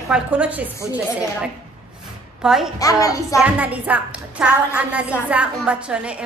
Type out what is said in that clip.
Qualcuno ci sfugge Sì, sempre. Poi Annalisa. E Annalisa. Ciao Annalisa, un bacione e